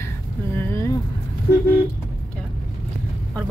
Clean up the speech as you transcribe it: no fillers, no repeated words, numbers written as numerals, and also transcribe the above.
क्या और।